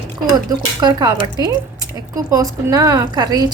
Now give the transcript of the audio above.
ఎక్కువ వద్దు, కుక్కర్ కాబట్టి ఎక్కువ పోసుకున్న కర్రీ.